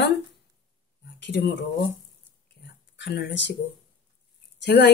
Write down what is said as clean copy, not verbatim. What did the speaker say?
기름으로 간을 하시고, 제가.